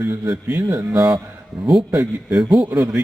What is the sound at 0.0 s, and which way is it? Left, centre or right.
Speech, right.